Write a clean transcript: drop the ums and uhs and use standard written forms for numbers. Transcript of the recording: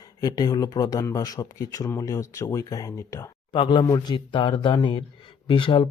এটাই হলো প্রধান বা সব কিছুর মূলে হচ্ছে ওই কাহিনীটা। পাগলা মসজিদ তার দানের বিশাল।